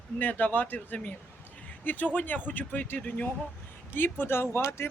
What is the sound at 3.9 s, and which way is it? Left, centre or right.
Speech, left.